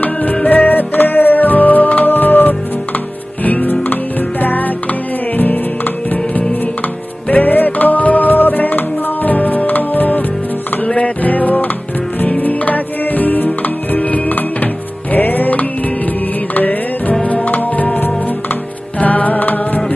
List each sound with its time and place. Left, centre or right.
0.0 s music: left
7.2 s music: left
17.5 s music: left